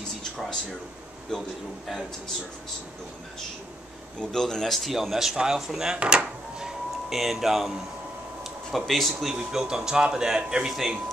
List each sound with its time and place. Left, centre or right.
0.2 s a sound: centre
1.3 s a man's voice: centre
4.2 s speech: centre
7.1 s speech: centre
9.3 s speech: centre